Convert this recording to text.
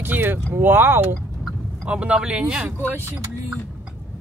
Такие, вау, обновления. Нифига себе, блин.